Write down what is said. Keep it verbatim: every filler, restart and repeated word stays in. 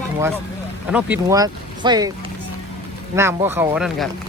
หัวอันน้องปิดหัวไฟ น้ำบ่เข้านั่นก็